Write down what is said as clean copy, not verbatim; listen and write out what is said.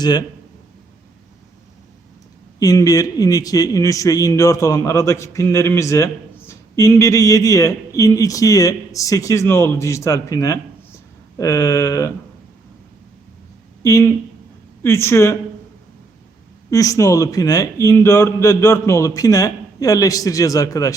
In 1, in 2, in 3 ve in 4 olan aradaki pinlerimizi in 1'i 7'ye, in 2'yi 8 nolu dijital pine, in 3'ü 3 nolu pine, in 4'ü de 4 nolu pine yerleştireceğiz arkadaşlar.